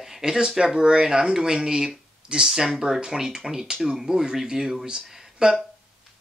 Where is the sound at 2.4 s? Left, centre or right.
Centre.